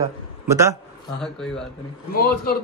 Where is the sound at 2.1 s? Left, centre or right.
Left.